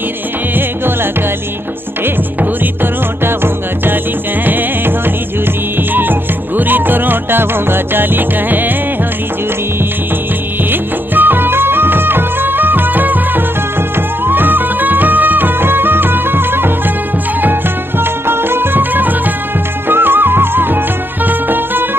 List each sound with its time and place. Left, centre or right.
2.8 s music: right
10.7 s music of bollywood: right
14.2 s music: right